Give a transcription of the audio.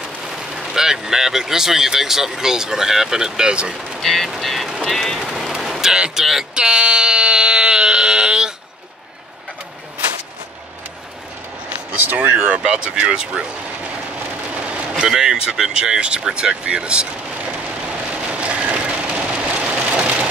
Dang nabbit, just when you think something cool's gonna happen, it doesn't. Dun, dun, dun. Dun, dun, dun. The story you're about to view is real. The names have been changed to protect the innocent.